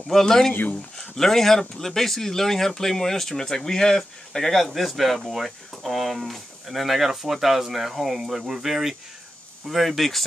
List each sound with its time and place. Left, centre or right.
0.1 s speech: centre
0.5 s speech: left
0.9 s speech: centre